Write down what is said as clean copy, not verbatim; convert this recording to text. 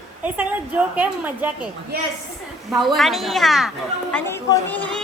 हे सगळं जोक आहे, मजाक आहे. येस, भाऊ आहे. आणि हा, आणि कोणीही.